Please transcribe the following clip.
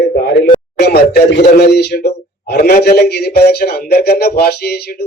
దారిలో అత్యద్భుతంగా చేసిండు. అరుణాచలం గిరి ప్రదక్షిణ అందరికన్నా ఫాస్ట్ చేసిండు.